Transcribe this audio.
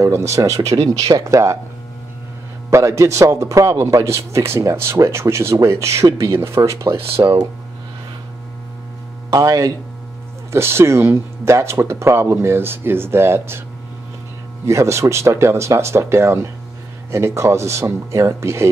On the center switch. I didn't check that, but I did solve the problem by just fixing that switch, which is the way it should be in the first place. So I assume that's what the problem is, is that you have a switch stuck down that's not stuck down, and it causes some errant behavior.